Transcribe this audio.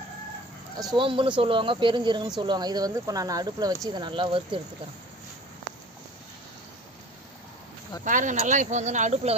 சோம்புன்னு சொல்லுவாங்க, பெருஞ்சீரகம்னு சொல்லுவாங்க. இதை வந்து இப்போ நான் அடுப்பில் வச்சு இதை நல்லா வறுத்து எடுத்துக்கிறேன். பாருங்கள், நல்லா இப்போ வந்து நான் அடுப்பில்.